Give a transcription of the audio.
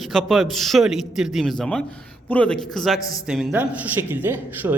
Kapağı şöyle ittirdiğimiz zaman buradaki kızak sisteminden şu şekilde şöyle.